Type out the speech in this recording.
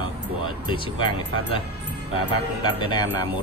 Của từ chiếc vang này phát ra. Và bác cũng đặt bên em là một.